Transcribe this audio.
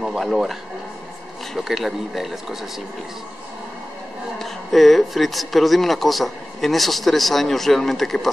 Valora lo que es la vida y las cosas simples. Fritz, pero dime una cosa, en esos 3 años realmente, ¿qué pasó?